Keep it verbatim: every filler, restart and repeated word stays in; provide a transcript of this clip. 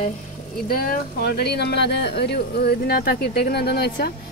ഇത് ഓൾറെഡി നമ്മളത് ഒരു ഇതിനകത്താക്കി ഇട്ടേക്കുന്നത് എന്താണെന്ന് വെച്ചാൽ.